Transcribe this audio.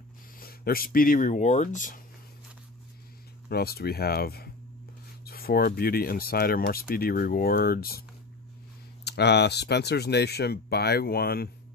There's Speedy Rewards. What else do we have? Sephora Beauty Insider, more Speedy Rewards. Spencer's Nation, buy one.